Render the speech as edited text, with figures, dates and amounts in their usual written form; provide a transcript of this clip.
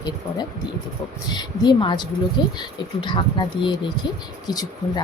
এরপর এক দিয়ে দেবো। দিয়ে মাছগুলোকে একটু ঢাকনা দিয়ে রেখে কিছুক্ষণ।